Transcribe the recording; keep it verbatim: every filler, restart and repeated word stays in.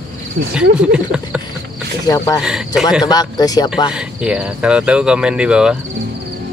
Ke siapa? Coba tebak ke siapa? Ya, kalau tahu komen di bawah.